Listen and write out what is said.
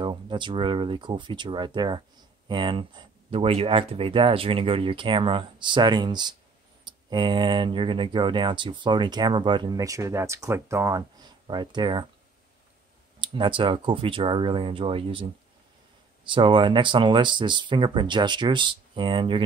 So that's a really, really cool feature right there. And the way you activate that is you're going to go to your camera settings, and you're going to go down to floating camera button and make sure that that's clicked on right there. And that's a cool feature I really enjoy using. So next on the list is fingerprint gestures, and you're going